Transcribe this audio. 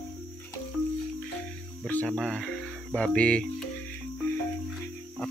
Bersama Babe.